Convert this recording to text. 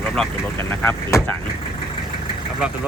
รอบๆตัวรถกันนะครับสีสัน รอบๆตัวรถ